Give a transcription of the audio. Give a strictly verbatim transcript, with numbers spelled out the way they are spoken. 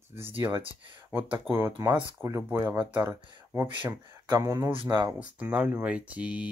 сделать вот такую вот маску, любой аватар. В общем, кому нужно, устанавливайте. И